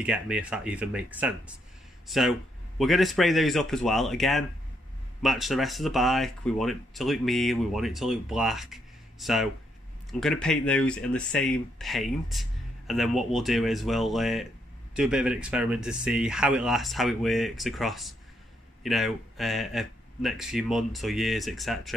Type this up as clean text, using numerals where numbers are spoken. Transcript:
You get me, if that even makes sense. So we're going to spray those up as well. Again, match the rest of the bike. We want it to look mean, we want it to look black. So I'm going to paint those in the same paint, and then what we'll do is we'll do a bit of an experiment to see how it lasts, how it works across, you know, next few months or years, etc.